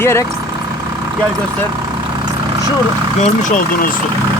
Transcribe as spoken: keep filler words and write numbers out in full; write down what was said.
Diyerek gel göster. Şu görmüş olduğunuz.